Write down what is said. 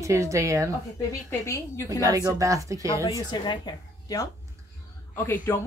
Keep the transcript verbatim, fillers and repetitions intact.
Tuesday in. Okay, baby, baby, you cannot We gotta go sit there. bath the kids. How about you sit right here? Down? Okay, don't.